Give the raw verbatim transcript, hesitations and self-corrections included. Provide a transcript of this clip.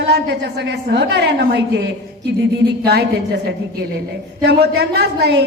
आणि त्याच्या सगळ्या सहकाऱ्यांना माहिती आहे की दिदीनी काय त्यांच्यासाठी केलेलं आहे. त्यामुळे त्यांनाच नाही.